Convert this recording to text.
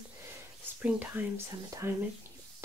Springtime, summertime, it